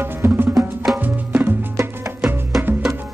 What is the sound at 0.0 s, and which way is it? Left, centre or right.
Music, right.